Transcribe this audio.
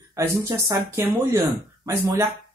A gente já sabe que é molhando, mas molhar